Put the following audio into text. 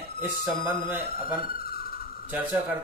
इस संबंध में अपन चर्चा करते।